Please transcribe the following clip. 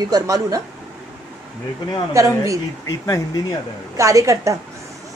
करमालू ना? मेरे को नहीं आना। करणवीर। इतना हिंदी नहीं आता है। कार्यकर्ता।